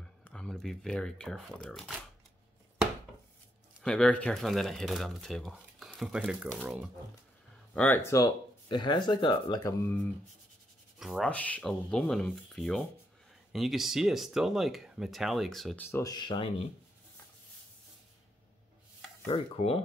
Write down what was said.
I'm gonna be very careful. There we go. Very careful, and then I hit it on the table. Way to go, Roland. All right, so it has like a brush aluminum feel, and you can see it's still like metallic, so it's still shiny. Very cool.